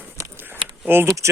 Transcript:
Oldukça